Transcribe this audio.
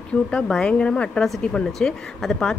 க்யூட்டாக பயங்கரமாக அட்ராசிட்டி பண்ணுச்சு. அதை பார்த்து.